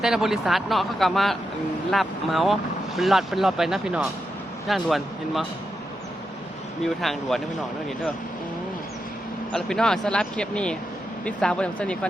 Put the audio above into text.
แต่ละบริษัทเนาะเขาก็มา รับเหมาเป็นล็อตเป็นล็อตไปนะพี่น้องทางด่วนเห็นมั้ย วิวทางด่วนนะพี่น้องเนาะนี่เด้อ เอาละพี่น้องสำหรับคลิปนี้ลิซ่าบ่ได้สนิทก่อน.